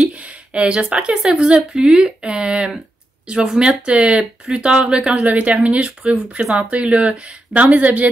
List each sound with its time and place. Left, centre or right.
0.1 s a sound: right
1.1 s speech: centre
5.2 s speech: right